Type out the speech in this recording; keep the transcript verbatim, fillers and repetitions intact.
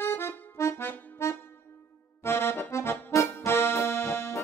(no speech)